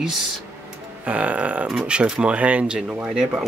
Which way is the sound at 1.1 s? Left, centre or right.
Right.